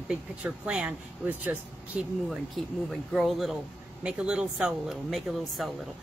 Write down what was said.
Big picture plan. It was just keep moving, keep moving, grow a little, make a little, sell a little, make a little, sell a little.